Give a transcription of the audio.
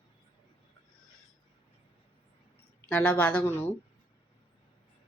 நல்லா வதங்கணும்.